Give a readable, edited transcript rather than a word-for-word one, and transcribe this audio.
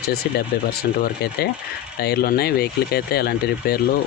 వచ్చేసి 70% వరకు అయితే టైర్లు ఉన్నాయి. వెహికల్కి అయితే ఎలాంటి రిపేర్లు.